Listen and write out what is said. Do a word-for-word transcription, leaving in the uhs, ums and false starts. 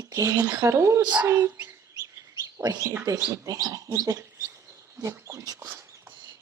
Який він хороший. Ой, іди, іди, іди, іди в кучку.